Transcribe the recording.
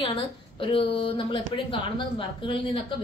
ഒരു നമ്മൾ എപ്പോഴും കാണുന്ന വർക്കുകളിൽ നിന്നൊക്കെ.